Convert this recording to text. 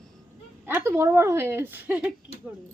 এত বড় বড় হয়ে গেছে, কি করবে?